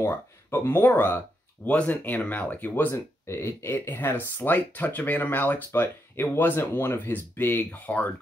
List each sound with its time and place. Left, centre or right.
0.0 s speech: left